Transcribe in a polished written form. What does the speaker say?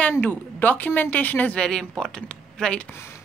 Can do. Documentation is very important, right?